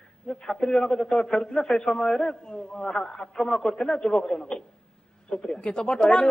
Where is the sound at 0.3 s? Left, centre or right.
Centre.